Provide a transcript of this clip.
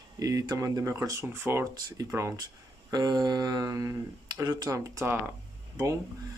E também dei-me aquele sono forte e pronto. Hoje o tempo está bom.